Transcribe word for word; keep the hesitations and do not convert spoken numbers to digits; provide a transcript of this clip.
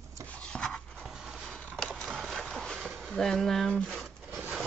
Then um,